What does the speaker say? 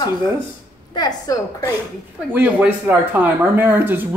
See this? That's so crazy. We have wasted our time. Our marriage is